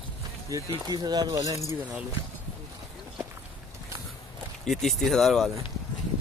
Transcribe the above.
ये 30-30 हज़ार वाले इनकी बना लो। ये 30-30 हज़ार वाले हैं।